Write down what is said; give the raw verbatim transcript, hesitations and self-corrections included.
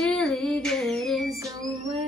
Really getting somewhere.